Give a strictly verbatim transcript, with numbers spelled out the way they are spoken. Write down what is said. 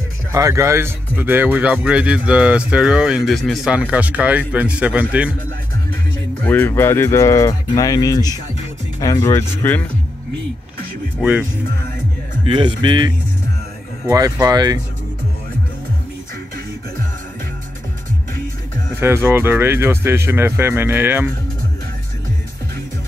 Hi guys, today we've upgraded the stereo in this Nissan Qashqai twenty seventeen. We've added a nine inch Android screen with U S B, Wi-Fi. It has all the radio station, F M and A M.